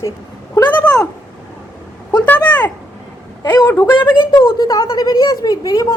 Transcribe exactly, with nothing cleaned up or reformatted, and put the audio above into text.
খুলে দেবো? খুলতে হবে? এই ও ঢুকে যাবে কিন্তু, তুই তাড়াতাড়ি বেরিয়ে আসবি, বেরিয়ে।